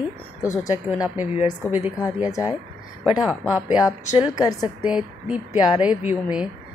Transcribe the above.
तो सोचा क्यों ना अपने व्यूअर्स को भी दिखा दिया जाए। बट हाँ, वहाँ पे आप चिल कर सकते हैं इतनी प्यारे व्यू में।